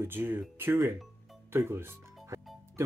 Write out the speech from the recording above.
19円ということです。はい。で